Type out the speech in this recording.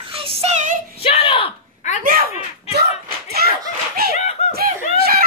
I said, shut up! I never don't tell me to shut